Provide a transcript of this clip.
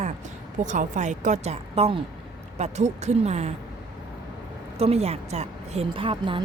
ภูเขาไฟก็จะต้องปะทุขึ้นมา ก็ไม่อยากจะเห็นภาพนั้น